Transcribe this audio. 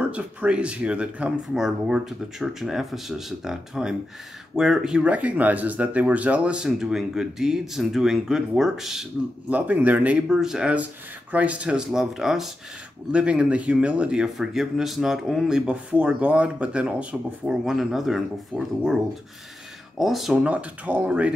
Words of praise here that come from our Lord to the church in Ephesus at that time, where he recognizes that they were zealous in doing good deeds and doing good works, loving their neighbors as Christ has loved us, living in the humility of forgiveness, not only before God, but then also before one another and before the world. Also, not tolerating